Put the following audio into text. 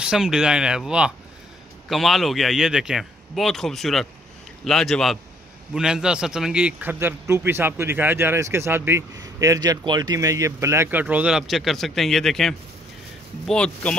Awesome design है, वाह कमाल हो गया। ये देखें बहुत खूबसूरत, लाजवाब बुनेंजा सतरंगी खद्दर टू पीस आपको दिखाया जा रहा है। इसके साथ भी air jet quality में ये ब्लैक का ट्राउज़र आप चेक कर सकते हैं। ये देखें बहुत कमाल।